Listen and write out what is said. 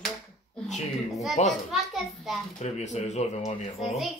Ce un puzzle. Fac asta. Trebuie să rezolve mami acolo. Să zic.